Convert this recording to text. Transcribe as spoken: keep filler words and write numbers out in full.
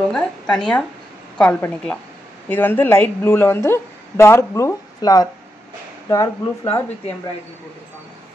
தனியாக கால் பண்ணிக்கலாம். இது வந்து லைட் ப்ளூவில் வந்து dark blue flower dark blue flower with embroidery போட்டிருக்காங்க.